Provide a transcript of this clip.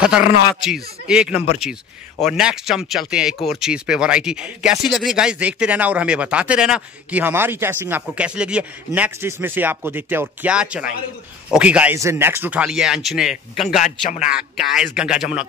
खतरनाक चीज, एक नंबर चीज। और नेक्स्ट हम चलते हैं एक और चीज पे, वैरायटी कैसी लग रही है गाइस देखते रहना और हमें बताते रहना कि हमारी टेस्टिंग आपको कैसी लग रही है। नेक्स्ट इसमें से आपको देखते हैं और क्या चलाएंगे। Okay guys, next उठा लिया है अंश ने गंगा जमुना। गाइस गंगा जमुना।